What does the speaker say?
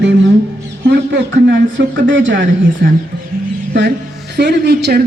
دے منہ ہن بھکھ نال سکدے جا رہے سن، پر فیر وی۔